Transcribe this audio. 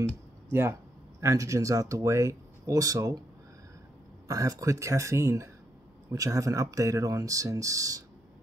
Yeah, androgens out the way. Also, I have quit caffeine, which I haven't updated on since.